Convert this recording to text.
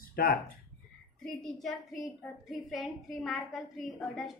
Start. Three teacher, three friend, three marker, three dust.